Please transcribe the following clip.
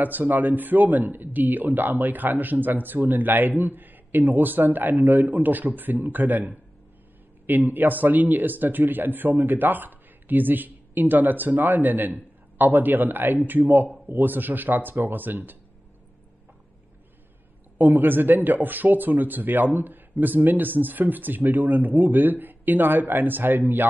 Internationalen Firmen, die unter amerikanischen Sanktionen leiden, in Russland einen neuen Unterschlupf finden können. In erster Linie ist natürlich an Firmen gedacht, die sich international nennen, aber deren Eigentümer russische Staatsbürger sind. Um Resident der Offshore-Zone zu werden, müssen mindestens 50 Millionen Rubel innerhalb eines halben Jahres